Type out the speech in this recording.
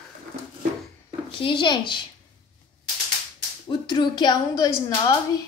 Aqui, gente. O truque é 129.